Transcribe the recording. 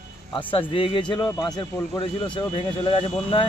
আশ্বাস দিয়ে গিয়েছিল, বাঁশের পোল করেছিল, সেও ভেঙে চলে গেছে বন্যায়।